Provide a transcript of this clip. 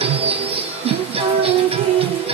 (no speech)